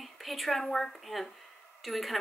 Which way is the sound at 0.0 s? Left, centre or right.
Centre.